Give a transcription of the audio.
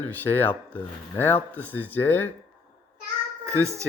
Bir şey yaptı. Ne yaptı sizce? Kız.